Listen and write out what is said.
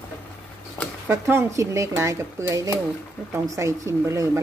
ฟักทองชิ้นเล็กหลายก็เปื่อยเร็ว บ่ต้องใส่ชิ้นเบ้อเร่อ